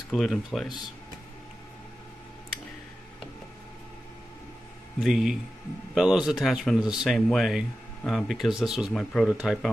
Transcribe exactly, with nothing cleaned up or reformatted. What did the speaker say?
Glued in place. The bellows attachment is the same way, uh, because this was my prototype. I